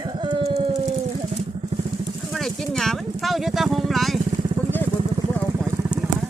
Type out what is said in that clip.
เออ มันบ่ได้กินหญ้ามันเศร้าอยู่แต่ห่มไหล คนใหญ่บนมันก็บ่เอาหอย